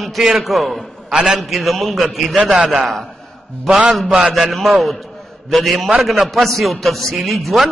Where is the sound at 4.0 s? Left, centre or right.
Centre.